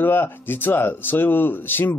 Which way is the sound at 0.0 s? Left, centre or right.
Left.